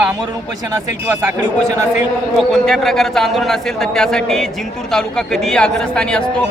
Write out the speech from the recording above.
आमरण उपोषण असेल किंवा साखळी उपोषण असेल किंवा कोणत्याही प्रकारचं आंदोलन असेल तर त्यासाठी जिंतूर तालुका कधीही अग्रस्थानी असतो.